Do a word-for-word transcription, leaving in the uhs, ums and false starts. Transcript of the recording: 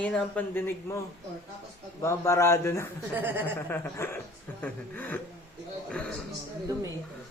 Mahina ang pandinig mo. Baka barado na. Dumi.